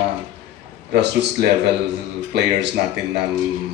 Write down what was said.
Grassroots level players natin ng